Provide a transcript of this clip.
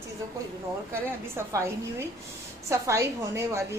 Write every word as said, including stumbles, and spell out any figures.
चीज़ों को इग्नोर करें। अभी सफाई नहीं हुई, सफाई होने वाली।